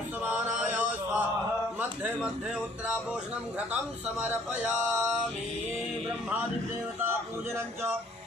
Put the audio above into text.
समानाय स्वाहा। मध्ये मध्ये उत्तरापोषणं घृतं समर्पयामि। ब्रह्मादिदेवता पूजनं च।